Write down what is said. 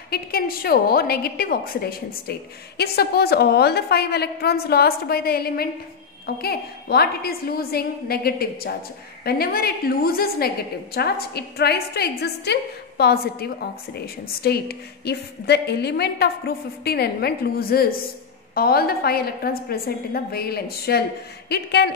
It can show negative oxidation state. If suppose all the 5 electrons lost by the element, okay, what it is losing? Negative charge. Whenever it loses negative charge, it tries to exist in positive oxidation state. If the element of group 15 element loses all the 5 electrons present in the valence shell, it can